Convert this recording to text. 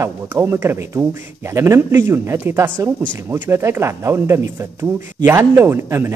ያስታወቀው ምክር ቤቱ ያለምንም ልዩነት የታሰሩ ሙስሊሞች በጠቅላላው እንደሚፈቱ ያለውን እምነት።